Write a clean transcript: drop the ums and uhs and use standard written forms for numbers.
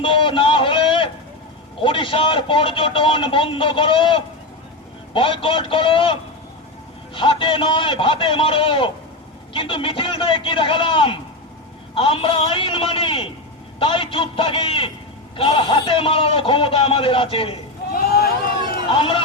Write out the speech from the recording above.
না হলে ওড়িশার পর্যটন বন্ধ করো, বয়কট করো, হাতে নয় ভাতে মারো। কিন্তু মিছিল থেকে কি দেখালাম? আমরা আইন মানি, তাই চুপ থাকি, কার হাতে মারারও ক্ষমতা আমাদের আছে। আমরা।